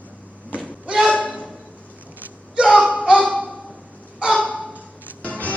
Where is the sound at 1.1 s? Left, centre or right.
Left.